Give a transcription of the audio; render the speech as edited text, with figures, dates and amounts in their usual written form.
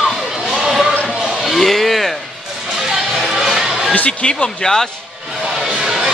Yeah. You should keep them, Josh.